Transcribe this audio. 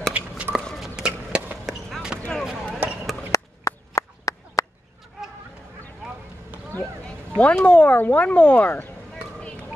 One more, one more.